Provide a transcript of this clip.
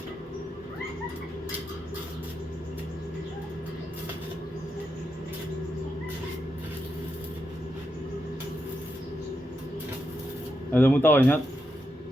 Adda mo tao, nyat.